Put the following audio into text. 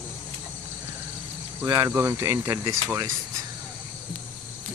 We are going to enter this forest.